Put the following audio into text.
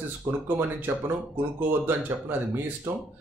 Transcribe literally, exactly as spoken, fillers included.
కొనుక్కోమని నేను చెప్పను, కొనుక్కోవద్దు అని చెప్పను, అది మీ ఇష్టం.